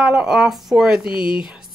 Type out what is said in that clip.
Off for the